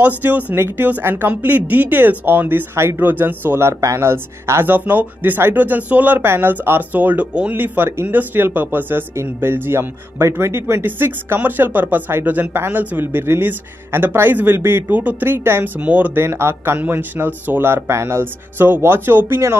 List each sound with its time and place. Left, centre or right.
0.0 s speech: right
15.8 s speech: centre
16.2 s speech: right